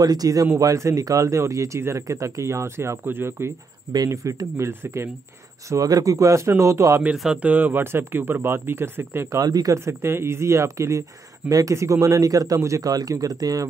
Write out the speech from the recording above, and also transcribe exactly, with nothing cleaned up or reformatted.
वाली चीज़ें मोबाइल से निकाल दें और ये चीज़ें रखें ताकि यहाँ से आपको जो है कोई बेनिफिट मिल सके। सो, अगर कोई क्वेश्चन हो तो आप मेरे साथ व्हाट्सएप के ऊपर बात भी कर सकते हैं, कॉल भी कर सकते हैं, इजी है आपके लिए। मैं किसी को मना नहीं करता मुझे कॉल क्यों करते हैं।